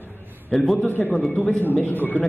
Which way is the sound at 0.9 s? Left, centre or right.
Left.